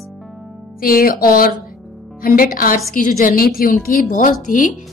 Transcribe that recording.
से और 100 आवर्स की जो जर्नी थी उनकी बहुत ही।